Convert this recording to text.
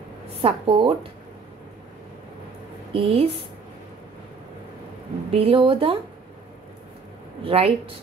Support is below the right